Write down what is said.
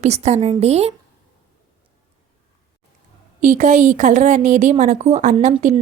చూపిస్తానండి. ఇక ఈ కలర్ అనేది మనకు అన్నం తిన్న.